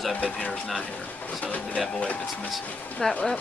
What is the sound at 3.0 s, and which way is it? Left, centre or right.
Speech, centre.